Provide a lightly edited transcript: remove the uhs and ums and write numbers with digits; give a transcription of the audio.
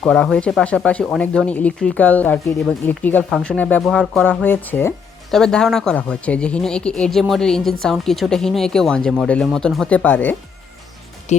করা হয়েছে, পাশাপাশি অনেক ধরনের ইলেকট্রিক্যাল সার্কিট এবং ইলেকট্রিক্যাল ফাংশনের ব্যবহার করা হয়েছে। তবে ধারণা করা হচ্ছে যে Hino AK 8J model engine sound কিছুটা হিনো AK 1J মডেলের মতন হতে পারে।